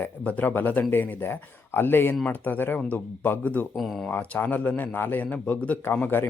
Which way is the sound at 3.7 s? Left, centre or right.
Centre.